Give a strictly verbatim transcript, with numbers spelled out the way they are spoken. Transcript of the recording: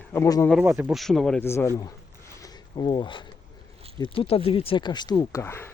А можна нарвати, борщу наварити зеленого. Во. І тут, а дивіться, яка штука.